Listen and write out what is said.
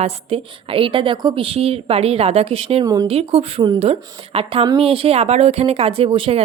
আসতে। আর এইটা দেখো পিসির বাড়ির রাধাকৃষ্ণের মন্দির, খুব সুন্দর। আর ঠাম্মি এসে আবারও এখানে কাজে বসে গেছে।